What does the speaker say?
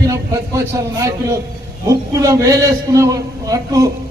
ప్రతిపక్షాల నాయకులు ముక్కులో వేలేసుకున్నట్లు.